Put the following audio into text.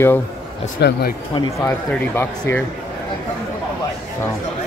I spent like 25, 30 bucks here. So.